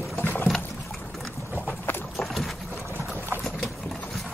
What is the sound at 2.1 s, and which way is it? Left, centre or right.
Boat, centre.